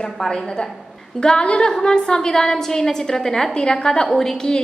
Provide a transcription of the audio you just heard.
പറയുന്നത്. ഖാലിദ് റഹ്മാൻ സംവിധാനം ചെയ്യുന്ന ചിത്രത്തിന് തിരക്കഥ ഒരുക്കിയിരിക്കുന്നത്.